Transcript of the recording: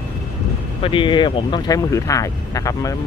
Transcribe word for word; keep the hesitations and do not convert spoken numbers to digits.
พอดีผมต้องใช้มือถือถ่ายนะครับ